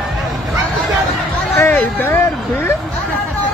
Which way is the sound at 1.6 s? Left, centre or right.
Left.